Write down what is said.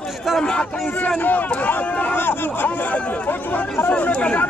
احترم الحق الإنساني.